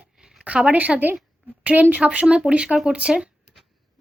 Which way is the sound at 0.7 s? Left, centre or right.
Right.